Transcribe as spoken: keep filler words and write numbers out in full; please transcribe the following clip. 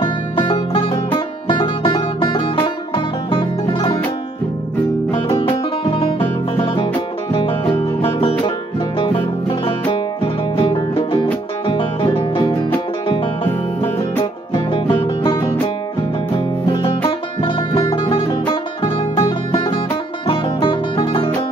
(no speech)